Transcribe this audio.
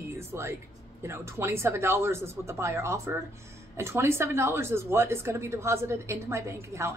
Like, you know, $27 is what the buyer offered, and $27 is what is going to be deposited into my bank account.